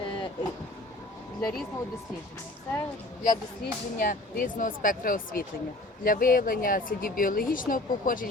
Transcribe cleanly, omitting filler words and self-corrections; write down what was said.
Для різного дослідження. Це для дослідження різного спектра освітлення, для виявлення слідів біологічного походження.